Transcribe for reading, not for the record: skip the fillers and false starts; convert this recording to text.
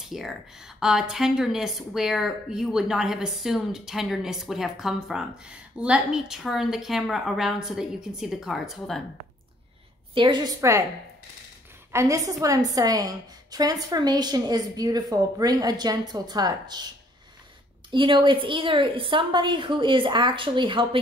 Here. Tenderness where you would not have assumed tenderness would have come from. Let me turn the camera around so that you can see the cards. Hold on. There's your spread. And this is what I'm saying. Transformation is beautiful. Bring a gentle touch. You know, it's either somebody who is actually helping